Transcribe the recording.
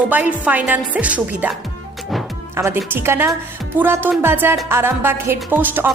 Mobile ফাইন্যান্সের সুবিধা। আমাদের ঠিকানা পুরাতন বাজার, আরামবাগ হেডপোস্ট।